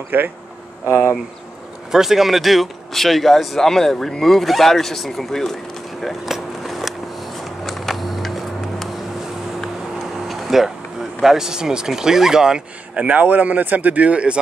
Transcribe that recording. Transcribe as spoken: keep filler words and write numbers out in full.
Okay. Um, first thing I'm gonna do to show you guys is I'm gonna remove the battery system completely. Okay. There, the battery system is completely gone. And now what I'm gonna attempt to do is